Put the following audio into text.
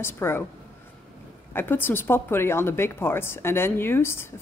Pro. I put some spot putty on the big parts and then used